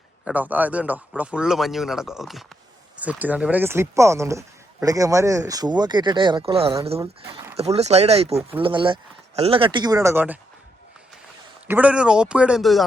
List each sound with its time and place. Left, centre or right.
0.3 s speech: centre; by 8.4 s right
8.4 s speech: centre
8.6 s speech: centre
11.7 s speech: centre